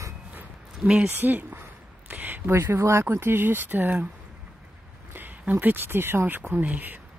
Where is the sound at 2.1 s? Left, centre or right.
Right.